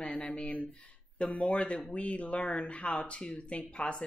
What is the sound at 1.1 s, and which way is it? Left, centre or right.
Speech, left.